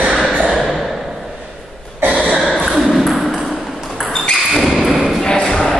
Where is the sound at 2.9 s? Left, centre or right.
Centre.